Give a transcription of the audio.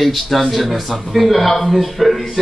Dungeon or something like that. From his perspective, he